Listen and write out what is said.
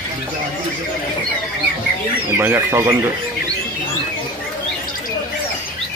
Ini banyak sogon tuh.